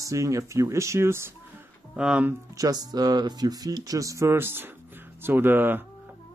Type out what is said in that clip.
Seeing a few issues. Just a few features first. So the